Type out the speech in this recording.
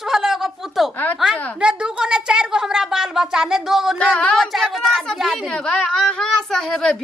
भेलो एगो पुतो। अच्छा। ने दूगो ने चारि गो हमरा बाल बच्चा, ने दो गो ने दूगो चारि गो तोरा दिया भिन हेबै, अहाँ से हेबै।